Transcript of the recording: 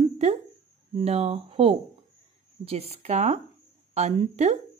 न हो, जिसका अंत।